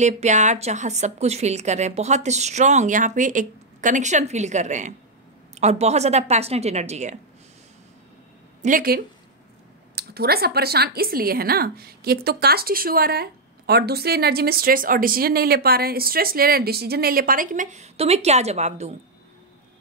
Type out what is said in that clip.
प्यार, चाहत सब कुछ फील कर रहे हैं, बहुत स्ट्रांग यहाँ पे एक कनेक्शन फील कर रहे हैं और बहुत ज़्यादा पैशनेट एनर्जी है। लेकिन थोड़ा सा परेशान इसलिए है ना कि एक तो कास्ट इश्यू आ रहा है और दूसरी एनर्जी में स्ट्रेस और डिसीजन नहीं ले पा रहे हैं, स्ट्रेस ले रहे हैं, डिसीजन नहीं ले पा रहे हैं कि मैं तुम्हें क्या जवाब दूं।